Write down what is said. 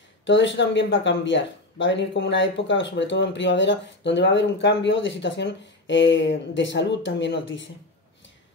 Todo eso también va a cambiar. Va a venir como una época, sobre todo en primavera, donde va a haber un cambio de situación de salud también nos dice.